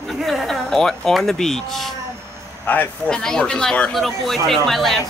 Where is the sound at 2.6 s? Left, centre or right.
Left.